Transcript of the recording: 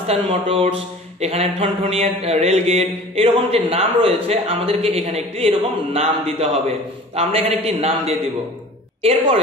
Motors, এখানে Thanthania rail gate, এরকম যে নাম রয়েছে আমাদেরকে এখানে একটি এরকম নাম দিতে হবে। তো আমরা এখানে একটি নাম দিয়ে দিব। এরপরে।